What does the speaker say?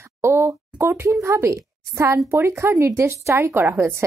ও কঠিনভাবে স্থান পরীক্ষার নির্দেশ জারি করা হয়েছে।